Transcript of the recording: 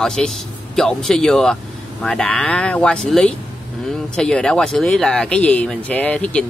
Họ sẽ trộn xơ dừa mà đã qua xử lý. Xơ dừa đã qua xử lý là cái gì mình sẽ thuyết trình.